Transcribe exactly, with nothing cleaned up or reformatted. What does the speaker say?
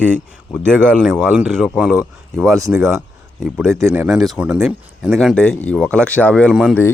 ఉద్యోగాలని voluntary రూపంలో ఇవ్వాల్సిందిగా ఇప్పుడైతే నిర్ణయం తీసుకుంటుంది. ఎందుకంటే ఈ ఒక లక్ష యాభై వేల మంది.